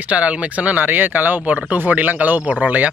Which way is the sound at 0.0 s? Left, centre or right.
Right.